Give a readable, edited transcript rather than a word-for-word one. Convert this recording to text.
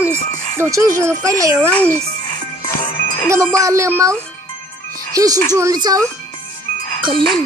Go choose you in the face like Erroneous. Got my boy a little mo. He shoot you in the toe. Kalil.